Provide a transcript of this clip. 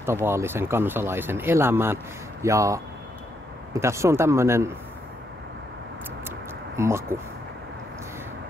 Tavallisen kansalaisen elämään. Ja tässä on tämmönen maku.